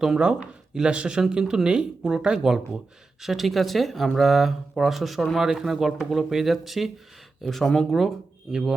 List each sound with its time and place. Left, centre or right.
0.0 s speech: centre
3.2 s speech: centre
8.5 s speech: centre